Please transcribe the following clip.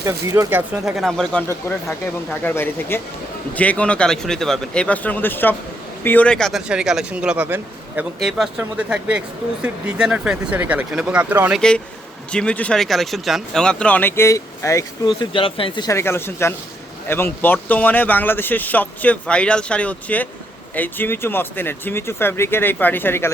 ভিডিওর ক্যাপশনে থাকে নাম্বারে কন্ট্যাক্ট করে ঢাকা এবং ঢাকার বাইরে থেকে যে কোনো কালেকশন নিতে পারবেন। এই পাঁচটার মধ্যে সব পিওরের কাতান শাড়ি কালেকশনগুলো পাবেন এবং এই পাঁচটার মধ্যে থাকবে exclusive designer fancy sari collection. এবং আপনারা অনেকেই Jimmy Choo sari collection চান এবং আপনারা অনেকেই এক্সক্লুসিভ যারা ফ্যান্সি শাড়ি কালেকশন চান এবং বর্তমানে বাংলাদেশের সবচেয়ে ভাইরাল শাড়ি হচ্ছে এই জিমিচু মসলিনের, জিমিচু ফ্যাব্রিকের এই পার্টি শাড়ি।